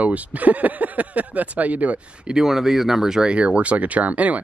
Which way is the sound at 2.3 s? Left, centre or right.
Centre.